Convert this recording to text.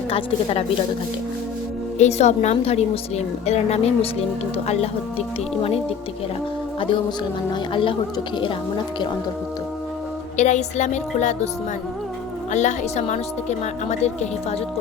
কাজ থেকে তারা বিরত থাকে। এই সব নামধারী মুসলিম, এরা নামে মুসলিম, কিন্তু আল্লাহর দিক দিয়ে, ইমানের দিক থেকে এরা আদৌ মুসলমান নয়। আল্লাহর চোখে এরা মুনাফিকের অন্তর্ভুক্ত। এরা ইসলামের খোলা দুশ্মন। আল্লাহ এসব মানুষ থেকে আমাদেরকে হেফাজত।